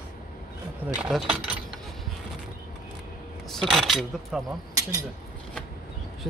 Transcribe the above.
Arkadaşlar sıkıştırdık, tamam. Şimdi.